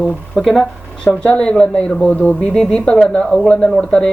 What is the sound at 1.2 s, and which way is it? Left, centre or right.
Speech, centre.